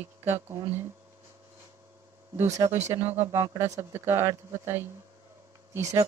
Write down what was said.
लेखिका कौन है? दूसरा क्वेश्चन होगा, बांकड़ा शब्द का अर्थ बताइए। तीसरा।